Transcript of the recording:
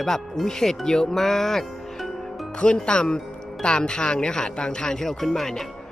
แบบอุ้ยเห็ดเยอะมาก ขึ้นตามทางเนี่ยค่ะตามทางที่เราขึ้นมาเนี่ย